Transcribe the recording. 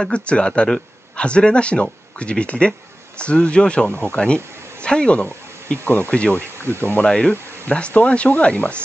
グッズが当たる外れなしのくじ引きで、通常賞の他に最後の1個のくじを引くともらえるラストワン賞があります。